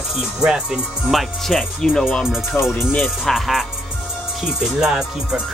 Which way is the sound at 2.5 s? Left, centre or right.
Left.